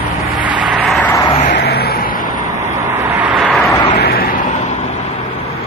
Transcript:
(no speech)